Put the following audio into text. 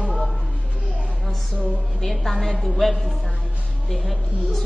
Work. And also the internet, the web design, they helped me.